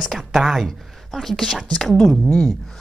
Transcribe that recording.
Que atrai. Ah, que chatice, quer dormir.